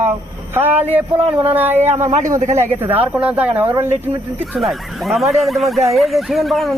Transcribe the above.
খালি পোলান গোনা না, এই আমার মাটির মধ্যে খালি গেছে, আর কোনো জায়গা নাই, ওর লেট্রিন মেট্রিন কিচ্ছু নাই। আমার তোমার এই যে সিমেন্ট বাগান।